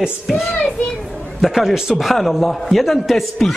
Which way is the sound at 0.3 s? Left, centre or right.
Centre.